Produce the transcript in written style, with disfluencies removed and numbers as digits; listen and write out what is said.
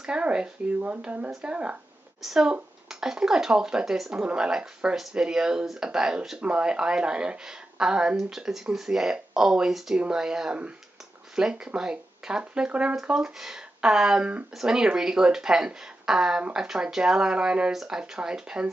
Mascara if you want a mascara. So I think I talked about this in one of my like first videos about my eyeliner, and as you can see I always do my flick, my cat flick, whatever it's called. So I need a really good pen. I've tried gel eyeliners, I've tried pencil.